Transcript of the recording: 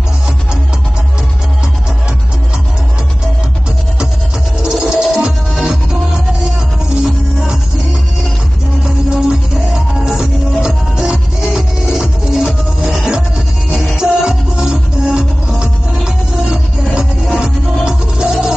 (no speech)